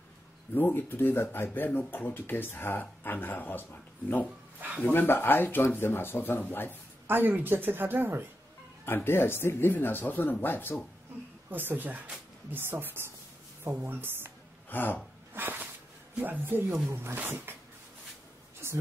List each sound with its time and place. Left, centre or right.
0.6 s speech: left
4.6 s speech: right
4.8 s speech: left
7.1 s speech: right
8.8 s speech: left
11.5 s speech: right
14.7 s speech: left
15.3 s a sound: right
16.2 s speech: right